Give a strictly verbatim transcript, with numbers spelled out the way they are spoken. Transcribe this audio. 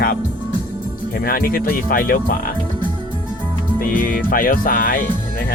ครับ เห็นไหมฮะนี่คือตีไฟเลี้ยวขวา ตีไฟเลี้ยวซ้ายเห็นไหมฮะ